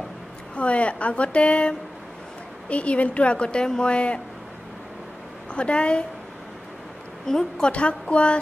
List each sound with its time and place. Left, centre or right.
0.6 s a woman's voice: left
5.5 s a woman's voice: left
7.2 s a woman's voice: centre
7.7 s a woman's voice: left